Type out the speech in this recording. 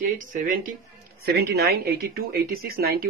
8, 70, 79, 82, 86, 90।